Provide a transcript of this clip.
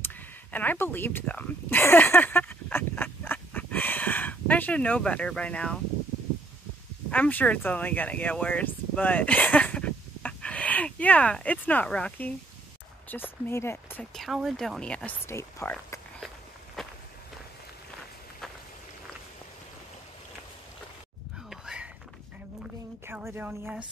And I believed them. I should know better by now. I'm sure it's only gonna get worse, but yeah, it's not rocky. Just made it to Caledonia State Park. Oh, I'm leaving Caledonia.